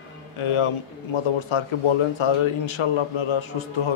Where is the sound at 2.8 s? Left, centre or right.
Left.